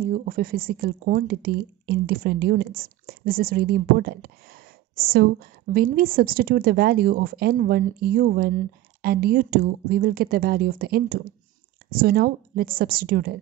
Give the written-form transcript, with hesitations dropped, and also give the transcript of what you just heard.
Of a physical quantity in different units. This is really important. So when we substitute the value of N1, U1 and U2, we will get the value of the N2. So now let's substitute it.